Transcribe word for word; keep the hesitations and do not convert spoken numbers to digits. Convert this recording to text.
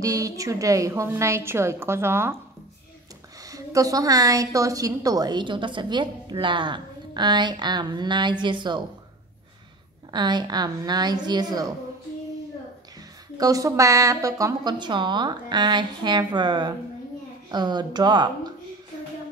Today. Hôm nay trời có gió. Câu số hai, tôi chín tuổi, chúng ta sẽ viết là I am nine years old. I am nine years old. Câu số ba, tôi có một con chó. I have a, a dog.